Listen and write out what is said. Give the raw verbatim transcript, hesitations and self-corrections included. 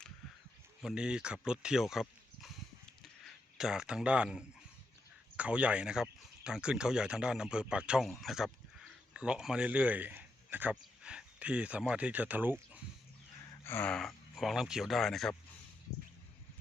วันนี้ขับรถเที่ยวครับ จากทางด้าน เขาใหญ่นะครับ ทางขึ้นเขาใหญ่ทางด้านอำเภอปากช่องนะครับ เลาะมาเรื่อยๆนะครับ ที่สามารถที่จะทะลุ วังน้ำเขียวได้นะครับ